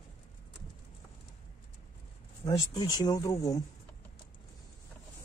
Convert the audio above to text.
Значит, причина в другом.